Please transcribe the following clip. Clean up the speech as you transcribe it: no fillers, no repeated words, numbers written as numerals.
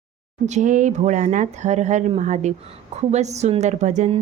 જય ભોળાનાથ, હર હર મહાદેવ. ખૂબ જ સુંદર ભજન.